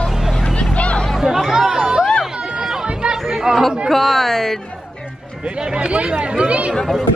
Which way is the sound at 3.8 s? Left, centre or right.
Centre.